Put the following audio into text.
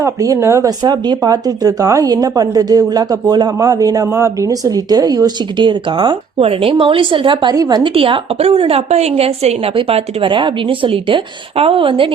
அப்படியே நர்வஸா அப்படியே பார்த்துட்டு இருக்கான். என்ன பண்றது, உள்ளாக்க போலாமா வேணாமா அப்படின்னு சொல்லிட்டு யோசிச்சுக்கிட்டே இருக்கான். உடனே மௌலி சொல்றா, பரி வந்துட்டியா, அப்புறம் உன்னோட அப்பா எங்க, சரி நான் போய் பார்த்துட்டு வரேன் அப்படின்னு சொல்லிட்டு அவ வந்து